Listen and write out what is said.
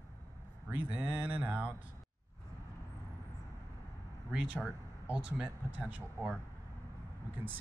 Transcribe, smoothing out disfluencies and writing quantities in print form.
Breathe in and out. Reach our ultimate potential, or we can